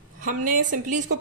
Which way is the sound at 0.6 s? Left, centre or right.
Right.